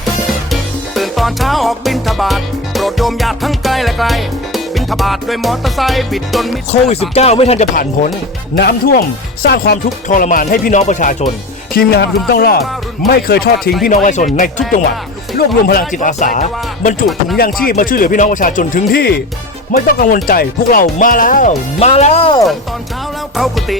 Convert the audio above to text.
ตื่นตอนเช้าออกบิณฑบาตโปรดโยมญาติทั้งไกลและไกล บิณฑบาตด้วยมอเตอร์ไซค์บิดจนมิด โควิด -19 ไม่ทันจะผ่านพ้น น้ำท่วมสร้างความทุกข์ทรมานให้พี่น้องประชาชน ทีมงานปทุมต้องรอด ไม่เคยทอดทิ้งพี่น้องประชาชนในทุกจังหวัด รวบรวมพลังจิตอาสา บรรจุถุงยางชีพมาช่วยเหลือพี่น้องประชาชนถึงที่ ไม่ต้องกังวลใจพวกเรามาแล้ว มาแล้ว ตอนเช้าแล้วเข้ากุฏิ